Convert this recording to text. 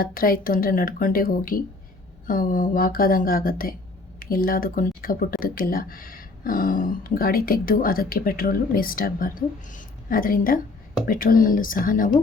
ಹತ್ರ ಇತ್ತು ಅಂದರೆ ನಡ್ಕೊಂಡೇ ಹೋಗಿ ವಾಕ್ ಆದಂಗೆ ಆಗುತ್ತೆ. ಎಲ್ಲದಕ್ಕೂ ಚಿಕ್ಕ ಪುಟ್ಟದಕ್ಕೆಲ್ಲ ಗಾಡಿ ತೆಗೆದು ಅದಕ್ಕೆ ಪೆಟ್ರೋಲು ವೇಸ್ಟ್ ಆಗಬಾರ್ದು. ಆದ್ದರಿಂದ ಪೆಟ್ರೋಲ್ನಲ್ಲೂ ಸಹ ನಾವು.